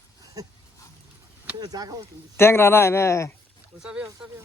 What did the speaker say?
Tengra nai ne.